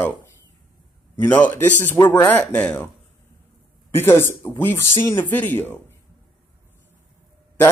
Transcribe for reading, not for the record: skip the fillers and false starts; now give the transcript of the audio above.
You know, this is where we're at now. Because we've seen the video.